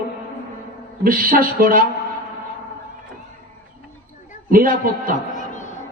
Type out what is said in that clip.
বিশ্বাস করা, নিরাপত্তা।